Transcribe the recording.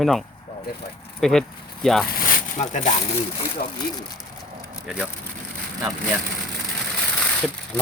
พี่น้อง ไปเฮ็ดยา มักกระด่างมัน เดี๋ยว น้ำเนี่ย